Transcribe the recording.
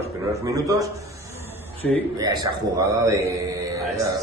Los primeros minutos. Sí. Esa jugada de.